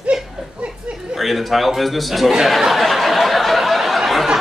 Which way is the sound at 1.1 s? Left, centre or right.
Centre.